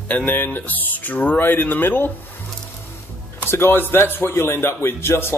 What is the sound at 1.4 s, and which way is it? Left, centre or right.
Speech, left.